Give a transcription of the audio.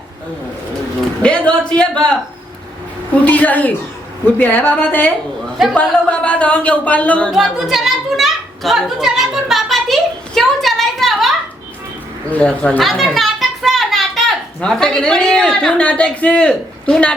બે દોત છે બા, તૂટી જાય. બૂટ પહેર્યા બાબા તે? ઉપાડ લઉં બાબા તો કે ઉપાડ લઉં. નહોતું ચલાતું ના, નહોતું ચલાતું ને બાપાથી કેવું ચલાય છે હવે? આ તો નાટક છે, નાટક. નાટક ખાલી પડી નહીં, તું નાટક છે, તું.